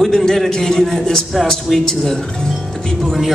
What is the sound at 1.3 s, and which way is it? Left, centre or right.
Speech, centre.